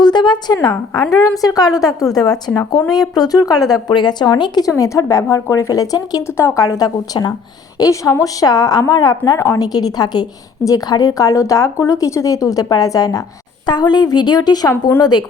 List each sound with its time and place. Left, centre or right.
0.0 s a woman's voice: left
4.8 s a woman's voice: left
6.2 s a woman's voice: left
7.8 s a woman's voice: left
9.4 s a woman's voice: left
13.7 s a woman's voice: left
14.7 s a woman's voice: left